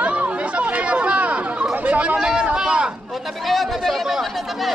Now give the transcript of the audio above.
May isang player pa! May isang player pa! O, tabi kayo, tabi, tabi, tabi, tabi.